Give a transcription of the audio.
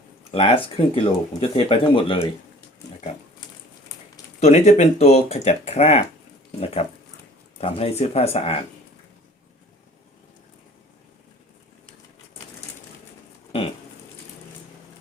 ลาสครึ่งกิโลผมจะเทไปทั้งหมดเลยนะครับ ตัวนี้จะเป็นตัวขจัดคราบนะครับ ทำให้เสื้อผ้าสะอาด